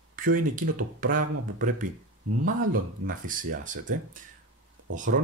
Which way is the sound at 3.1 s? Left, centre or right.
Right.